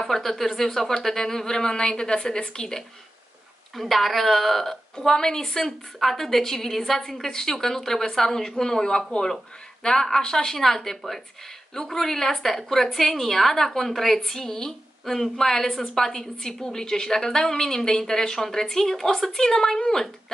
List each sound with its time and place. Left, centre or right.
0.0 s a woman's voice: centre
3.7 s a woman's voice: centre
4.9 s a woman's voice: centre